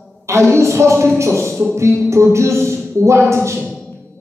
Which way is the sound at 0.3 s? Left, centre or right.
Right.